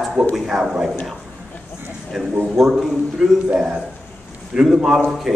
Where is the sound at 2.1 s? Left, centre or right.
Centre.